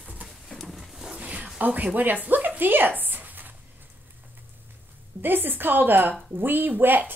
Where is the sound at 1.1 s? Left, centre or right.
Right.